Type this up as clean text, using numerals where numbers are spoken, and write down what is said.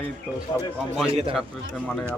তো সব কম বয়সী ছাত্র মানে।